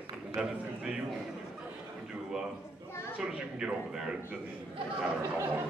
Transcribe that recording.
So the judges can see you. Would you, as soon as you can get over there, it doesn't matter how long.